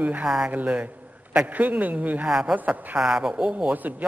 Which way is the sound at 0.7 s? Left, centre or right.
Right.